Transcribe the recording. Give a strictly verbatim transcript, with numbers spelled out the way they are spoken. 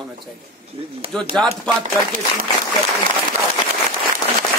होना चाहिए। जो जात पात करके।